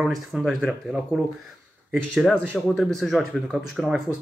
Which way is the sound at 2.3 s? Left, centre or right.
Centre.